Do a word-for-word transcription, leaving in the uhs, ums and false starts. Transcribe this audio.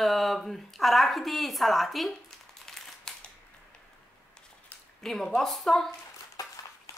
Uh, arachidi salati, primo posto.